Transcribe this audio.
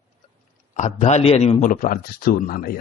అద్దాలి అని మిమ్మల్ని ప్రార్థిస్తూ ఉన్నానయ్యా.